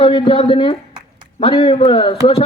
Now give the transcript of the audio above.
విద్యార్థిని మరియు సోషల్.